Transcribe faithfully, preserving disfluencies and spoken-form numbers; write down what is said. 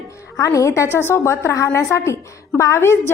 आणि त्याच्यासोबत राहण्यासाठी बावीस.